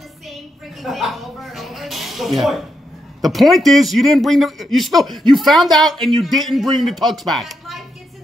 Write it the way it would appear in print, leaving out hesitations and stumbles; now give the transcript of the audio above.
The same freaking thing over and over again. Yeah. The point is, you didn't bring the. You found out and you didn't bring the tux back. That life gets in